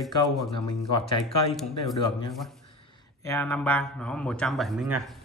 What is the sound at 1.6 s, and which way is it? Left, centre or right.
Speech, centre.